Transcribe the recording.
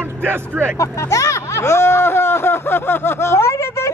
District. Why did they